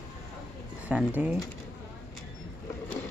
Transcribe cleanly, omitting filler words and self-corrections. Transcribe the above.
Fendi.